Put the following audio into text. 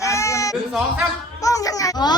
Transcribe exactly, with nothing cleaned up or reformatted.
หนึ่งสองสาม ต้องยังไง